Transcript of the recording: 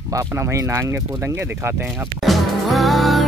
अपना वहीं नहाएंगे कूदेंगे, दिखाते हैं आपको।